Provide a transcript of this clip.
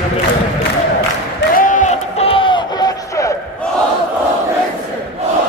Odpowiedzcie!